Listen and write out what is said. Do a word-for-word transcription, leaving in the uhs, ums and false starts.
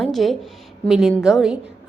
म्हणजे मिलिंद गवळी.